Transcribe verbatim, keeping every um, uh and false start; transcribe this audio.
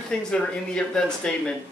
Things that are in the if-then statement.